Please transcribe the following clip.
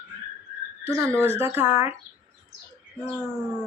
तुला नोज दखाड.